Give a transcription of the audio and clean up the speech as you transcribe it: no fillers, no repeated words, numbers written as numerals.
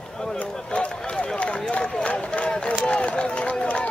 Oh, lo comió porque ese dijo de una.